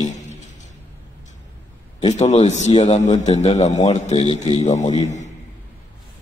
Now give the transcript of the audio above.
Esto lo decía dando a entender la muerte de que iba a morir.